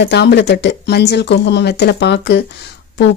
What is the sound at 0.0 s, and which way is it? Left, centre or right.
Speech, left.